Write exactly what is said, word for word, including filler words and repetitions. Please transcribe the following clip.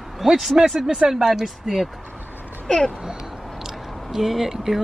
Which message me send by mistake? Yeah, girl.